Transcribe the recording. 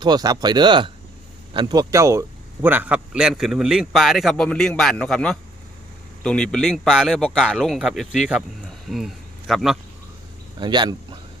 โทรศัพท์ข่อยเด้อ อันพวกเจ้าพวกนะครับแล่นขึ้นมันลิงปลาได้ครับว่ามันลิงบ้านเนาะครับเนาะ ตรงนี้เป็นลิงปลาเลยบ่กล้าลงครับ FC ครับ ครับเนาะ ย่าน